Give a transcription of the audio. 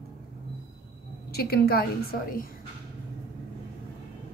Chikankari, sorry.